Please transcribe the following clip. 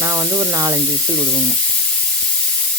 நான் வந்து ஒரு 4-5 விசில் விடுவேங்க.